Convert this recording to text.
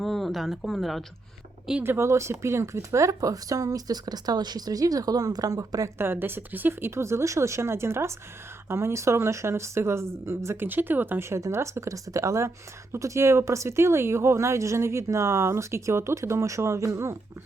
Да, нікому не раджу. І для волосся пілінг від Verb. В цьому місці скористала 6 разів, загалом в рамках проекту 10 разів. І тут залишилося ще на один раз. А мені соромно, що я не встигла закінчити його, там ще один раз використати. Але, ну, тут я його просвітила, і його навіть вже не видно, ну, скільки отут. Я думаю, що він, ну,